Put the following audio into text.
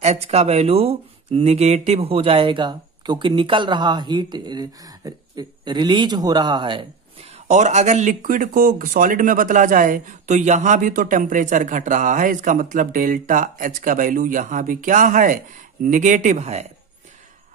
H का value negative हो जाएगा, क्योंकि निकल रहा, हीट रिलीज हो रहा है। और अगर लिक्विड को सॉलिड में बदला जाए तो यहां भी तो टेम्परेचर घट रहा है, इसका मतलब डेल्टा एच का वैल्यू यहां भी क्या है, निगेटिव है।